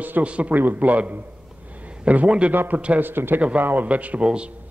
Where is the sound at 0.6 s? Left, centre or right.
Right.